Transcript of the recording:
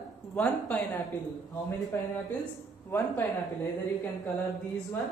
One pineapple. How many pineapples? One pineapple. Either you can color these one.